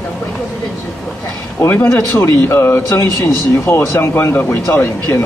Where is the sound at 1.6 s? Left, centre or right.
Left.